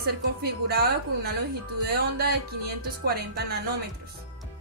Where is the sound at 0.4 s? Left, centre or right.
Right.